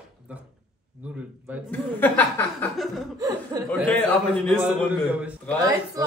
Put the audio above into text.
Nach Nudeln, Weizen. Okay, ab in die nächste Runde. 3, 2,